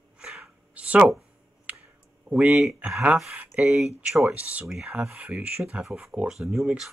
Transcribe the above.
So we have a choice. We should have, of course, the Numix